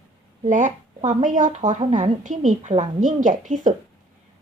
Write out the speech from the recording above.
และความไม่ย่อท้อเท่านั้นที่มีพลังยิ่งใหญ่ที่สุด